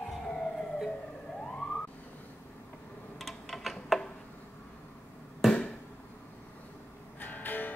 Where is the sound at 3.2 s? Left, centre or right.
Centre.